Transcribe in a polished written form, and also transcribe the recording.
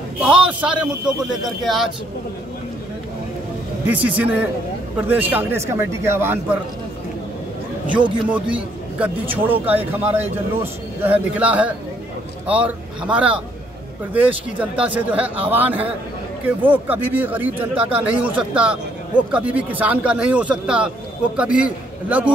बहुत सारे मुद्दों को लेकर के आज डीसीसी ने प्रदेश कांग्रेस कमेटी के आह्वान पर योगी मोदी गद्दी छोड़ो का एक हमारा ये जुलूस जो है निकला है। और हमारा प्रदेश की जनता से जो है आह्वान है कि वो कभी भी गरीब जनता का नहीं हो सकता, वो कभी भी किसान का नहीं हो सकता, वो कभी लघु।